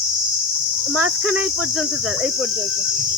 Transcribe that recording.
মাঝখানে এই পর্যন্ত জল, এই পর্যন্ত।